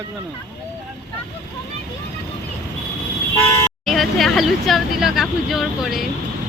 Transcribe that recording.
এই হচ্ছে আলু চপ দিল কাকু জোর করে।